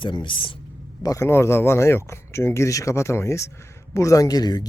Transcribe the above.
Sistemimiz. Bakın orada vana yok. Çünkü girişi kapatamayız. Buradan geliyor.